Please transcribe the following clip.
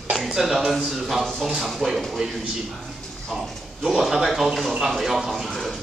矩阵的 n 次方通常会有规律性。好，如果他在高中的范围要考你这个。